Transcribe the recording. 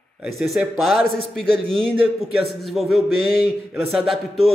Aí você separa essa espiga linda porque ela se desenvolveu bem, ela se adaptou.